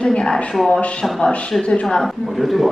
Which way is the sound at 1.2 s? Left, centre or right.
Left.